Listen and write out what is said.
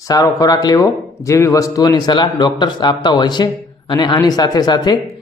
સારો ખોરાક લેવો જેવી વસ્તુઓની સલાહ ડૉક્ટર્સ આપતા હોય છે. અને આની સાથે સાથે